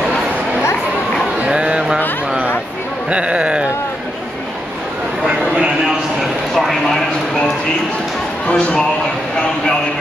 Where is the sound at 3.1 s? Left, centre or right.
Right.